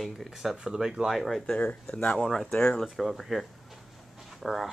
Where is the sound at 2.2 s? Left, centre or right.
Centre.